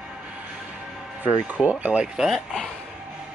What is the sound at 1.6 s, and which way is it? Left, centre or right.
Speech, right.